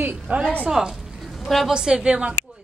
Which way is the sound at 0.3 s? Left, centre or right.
Right.